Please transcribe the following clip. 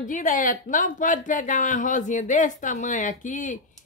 Direto, não pode pegar uma rosinha desse tamanho aqui.